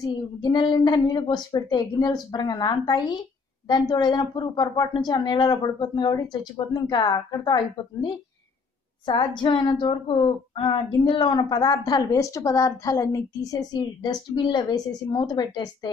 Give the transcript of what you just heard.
గిన్నెల నిండా నీళ్లు పోసి పెడితే గిన్నెలు శుభ్రంగా నానతాయి. దానితో ఏదైనా పురుగు పొరపాటు నుంచి ఆ నీళ్ళలో పడిపోతుంది కాబట్టి చచ్చిపోతుంది, ఇంకా అక్కడితో ఆగిపోతుంది. సాధ్యమైనంత వరకు గిన్నెల్లో ఉన్న పదార్థాలు, వేస్ట్ పదార్థాలన్నీ తీసేసి డస్ట్బిన్లో వేసేసి మూత పెట్టేస్తే.